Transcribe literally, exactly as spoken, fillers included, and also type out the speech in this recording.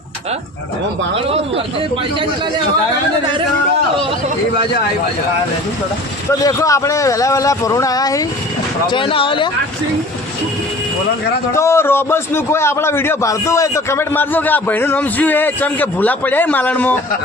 ઓમ ભાડો. એ બાજુ, આ બાજુ. તો દેખો, આપણે વહેલા વહેલા પરુણ આયા હી. ચેના આવો લ્યા. તો રોબસ નું કોઈ આપણા વિડીયો ભારતું હોય તો કમેન્ટ મારજો કે આ ભાઈનું નામ શું છે, ચમ કે ભૂલા પડ્યા હે માલણમાં.